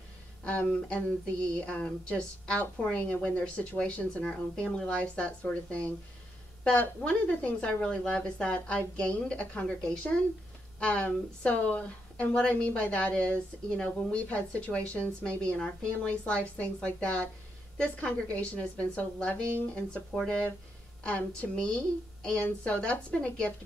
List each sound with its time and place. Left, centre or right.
0.4 s a woman's voice: centre